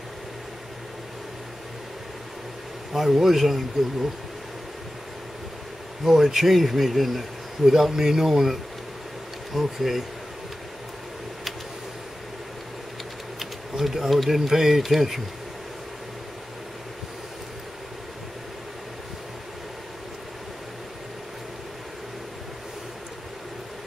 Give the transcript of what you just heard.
I was on Google. Oh, it changed me, didn't it? Without me knowing it. Okay. I didn't pay any attention.